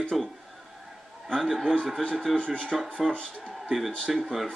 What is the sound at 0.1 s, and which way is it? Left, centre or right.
Speech, centre.